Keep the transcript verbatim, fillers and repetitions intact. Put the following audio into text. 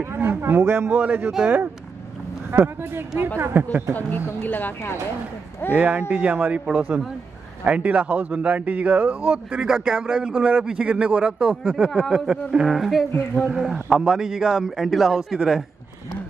मुगेम्बो वाले जूते हैं। कंगी कंगी लगा के आ गए। ये आंटी जी हमारी पड़ोसन, एंटीला हाउस बन रहा है आंटी जी का। वो तेरी का कैमरा बिल्कुल मेरा पीछे गिरने को हो रहा अब तो। अंबानी जी का एंटीला हाउस की तरह है।